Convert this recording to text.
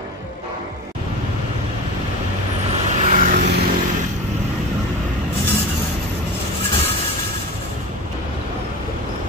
(no speech)